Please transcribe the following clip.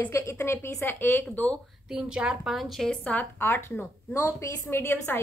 इसके इतने पीस है, 1 2 3 4 5 6 7 8 9, 9 piece medium size.